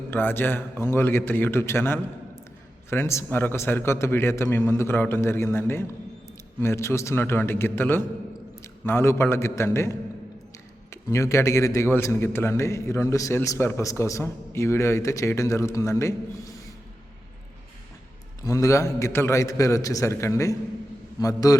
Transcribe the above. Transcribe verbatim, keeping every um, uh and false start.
రాజా ఒంగోలు గిత్తలు YouTube channel. Friends, మరొక సరికొత్త వీడియోతో మీ ముందుకు రావటం జరిగిందండి. మీరు చూస్తున్నటువంటి గిత్తలు నాలుగు పళ్ళ గిత్తండి, న్యూ కేటగిరీ దిగవలసిన గిత్తలండి. ఈ రెండు సేల్స్ పర్పస్ కోసం ఈ వీడియో అయితే చేయడం జరుగుతుందండి. ముందుగా గిత్తల రైతు పేరు వచ్చేసరికండి మద్దూరి.